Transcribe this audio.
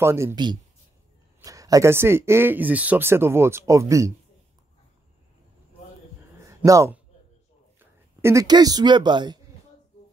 Found in B. I can say A is a subset of what? Of B. Now, in the case whereby